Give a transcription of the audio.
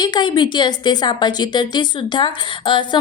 काही भीती असते सापाची तर ती सुद्धा.